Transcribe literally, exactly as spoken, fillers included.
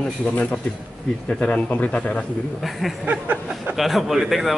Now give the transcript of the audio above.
Juga mentor di, di jajaran pemerintah daerah sendiri. Kalau politik sama.